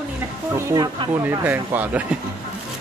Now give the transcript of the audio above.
คู่นี้แพงกว่าด้วย